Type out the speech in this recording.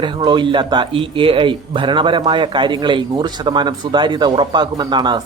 ഇല്ലാത്ത ഈ AI ഭരണപരമായ കാര്യങ്ങളിൽ 100% സുതാര്യത ഉറപ്പാക്കുമെന്നാണ്.